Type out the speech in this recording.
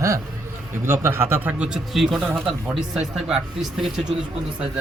হ্যাঁ, এগুলো আপনার হাতা থাকবে হচ্ছে 3 কোয়ার্টার হাতার, বডির সাইজ থাকবে 38 থেকে 46 পর্যন্ত সাইজ।